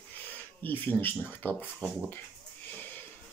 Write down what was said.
и финишных этапов работы.